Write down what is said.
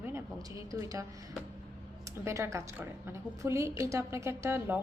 এবং যেহেতু এটা বেটার কাজ করে, মানে হোপফুলি এটা আপনাকে একটা লং